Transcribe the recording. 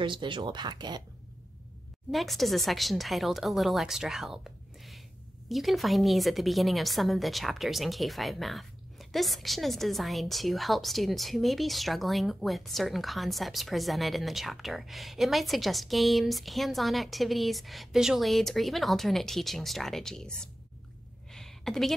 Visual packet. Next is a section titled A Little Extra Help. You can find these at the beginning of some of the chapters in K-5 Math. This section is designed to help students who may be struggling with certain concepts presented in the chapter. It might suggest games, hands-on activities, visual aids, or even alternate teaching strategies. At the beginning